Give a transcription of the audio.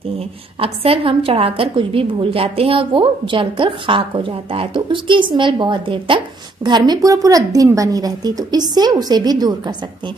हैं। अक्सर हम चढ़ाकर कुछ भी भूल जाते हैं और वो जलकर खाक हो जाता है, तो उसकी स्मेल बहुत देर तक घर में पूरा पूरा दिन बनी रहती है, तो इससे उसे भी दूर कर सकते हैं।